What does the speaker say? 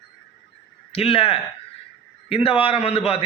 இல்லை இந்த வாரம் வந்து.